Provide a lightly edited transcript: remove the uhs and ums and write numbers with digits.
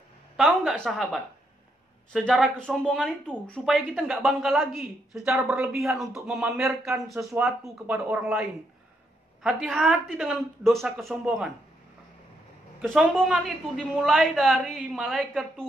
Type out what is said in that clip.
Tahu nggak sahabat, sejarah kesombongan itu supaya kita nggak bangga lagi secara berlebihan untuk memamerkan sesuatu kepada orang lain. Hati-hati dengan dosa kesombongan. Kesombongan itu dimulai dari malaikat Tuhan.